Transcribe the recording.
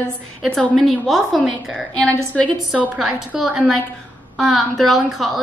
It's a mini waffle maker, and I just feel like it's so practical, and like they're all in college.